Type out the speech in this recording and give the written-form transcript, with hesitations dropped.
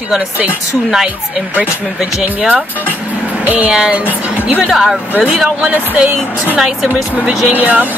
You're gonna stay 2 nights in Richmond, Virginia. And even though I really don't want to stay 2 nights in Richmond, Virginia,